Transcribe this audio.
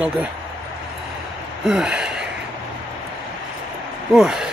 Много. О.